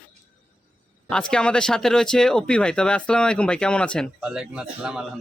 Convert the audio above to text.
আজকে আমাদের সাথে রয়েছে অপি ভাই। তবে আসসালামু আলাইকুম ভাই, কেমন আছেন? ওয়ালাইকুম আসসালাম।